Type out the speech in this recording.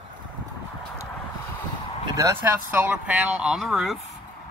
It does have solar panel on the roof.